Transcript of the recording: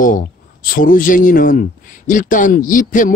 소루쟁이는 일단 잎의